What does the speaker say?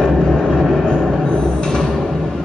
(no speech)